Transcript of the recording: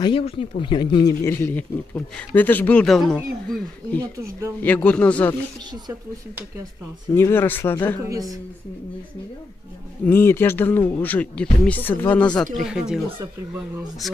А я уже не помню, они мне мерили, я не помню. Но это же был давно. Так и был. У меня тоже давно. Я год назад. Метр 68 так и остался. Не выросла, да? Только вес не измерял? Нет, я ж давно, уже где-то месяца два назад приходила. Веса прибавилось.